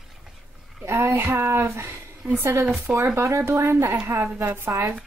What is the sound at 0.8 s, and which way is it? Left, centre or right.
A woman's voice, right.